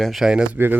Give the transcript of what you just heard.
Shine SP ഒക്കെ.